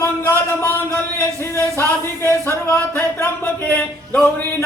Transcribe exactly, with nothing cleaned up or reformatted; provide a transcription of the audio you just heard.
મંગલ માંગલ્ય શિવે સાધિકે સર્વાર્થે ત્રંબકે ગૌરી.